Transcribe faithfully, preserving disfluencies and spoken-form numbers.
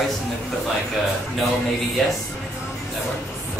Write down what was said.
And then put like uh, no, maybe yes. Does that work?